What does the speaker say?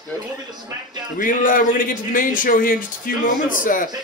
We're going to get to the main show here in just a few moments.